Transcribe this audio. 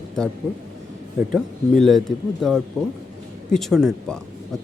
তারপর এটা মিলাই দেব। দেওয়ার পর পিছনের পা।